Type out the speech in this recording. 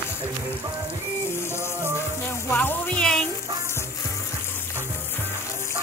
Le enjuago bien.